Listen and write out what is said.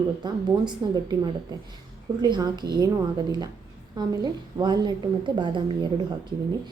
ಗೊತ್ತಾ, ಬೋನ್ಸ್ನ ಗಟ್ಟಿ ಮಾಡುತ್ತೆ. ಹುರುಳಿ ಹಾಕಿ, ಏನೂ ಆಗೋದಿಲ್ಲ. ಆಮೇಲೆ ವಾಲ್ನಟ್ಟು ಮತ್ತು ಬಾದಾಮಿ ಎರಡು ಹಾಕಿದ್ದೀನಿ.